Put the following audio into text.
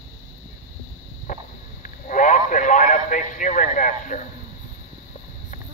Walk and line up facing your ringmaster.